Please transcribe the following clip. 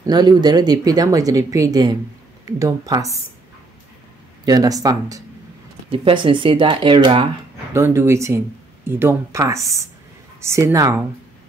Nollywood, they no dey pay that much, they pay them, don't pass. You understand? The person say that era don't do it in, e don't pass. Say now.